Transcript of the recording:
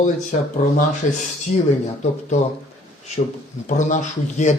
Молиться про наше зцілення, тобто щоб про нашу єдність.